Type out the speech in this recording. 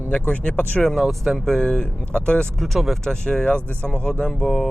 Jakoś nie patrzyłem na odstępy, a to jest kluczowe w czasie jazdy samochodem, bo